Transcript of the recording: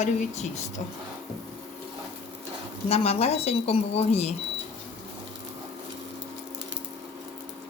Тісто на малесенькому вогні.